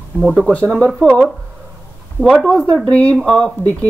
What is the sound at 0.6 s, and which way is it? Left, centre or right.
Speech, centre.